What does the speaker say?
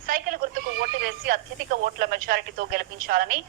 Cycle గుర్తుకు vote వేసి అత్యధిక ఓట్ల మెజారిటీతో గెలిపించాలని.